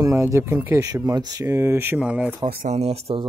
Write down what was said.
Már egyébként később majd simán lehet használni ezt az.